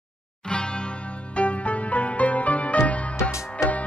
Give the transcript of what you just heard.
(no speech)